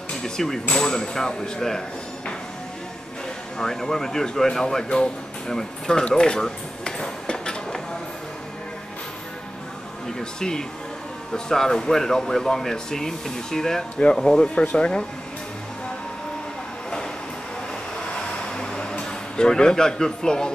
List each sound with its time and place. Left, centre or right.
0.2 s speech: centre
3.5 s speech: centre
10.0 s speech: centre
18.1 s a sound: centre